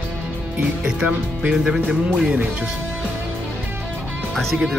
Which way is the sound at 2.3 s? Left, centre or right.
Centre.